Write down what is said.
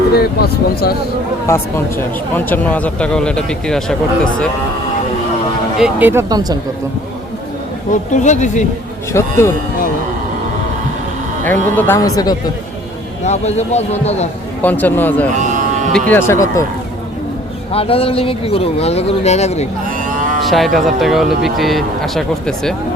550। 550, 55,000 টাকা হলে এটা বিক্রির আশা করতেছে। এটার দাম চান কত? 70 দিছি। 70? এখন পর্যন্ত দাম হয়েছে কত? দাম হয়েছে 55,000। 55,000। বিক্রির আশা কত? 60,000 হলে বিক্রি করবো, আর কোনো নেয় না করে। 60,000 টাকা হলে বিক্রি আশা করতেছে।